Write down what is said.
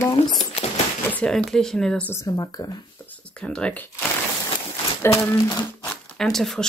Bonbons. Das ist hier eigentlich? Ne, das ist eine Macke. Das ist kein Dreck. Erntefrisch.